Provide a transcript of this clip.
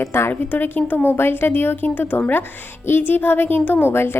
তার ভিতরে কিন্তু মোবাইলটা দিয়েও কিন্তু তোমরা ইজিভাবে কিন্তু মোবাইলটা।